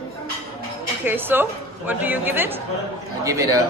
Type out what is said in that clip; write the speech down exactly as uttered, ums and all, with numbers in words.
Okay, so what do you give it? I give it a.